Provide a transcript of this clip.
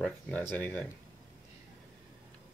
Recognize anything.